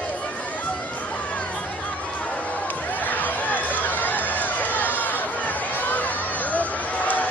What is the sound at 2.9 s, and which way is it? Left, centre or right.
Run, left.